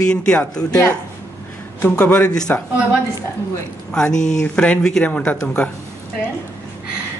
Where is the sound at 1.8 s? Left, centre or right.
Centre.